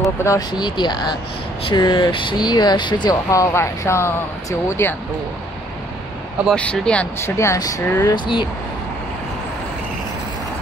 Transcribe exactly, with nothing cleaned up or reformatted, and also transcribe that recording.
不到十一点，是十一月十九号晚上九点多，啊不，十点十点十一。